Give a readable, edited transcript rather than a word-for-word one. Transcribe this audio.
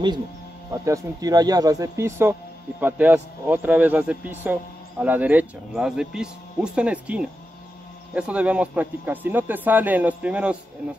Mismo, pateas un tiro allá, ras de piso, y pateas otra vez ras de piso a la derecha, ras de piso, justo en la esquina. Eso debemos practicar. Si no te sale en los primeros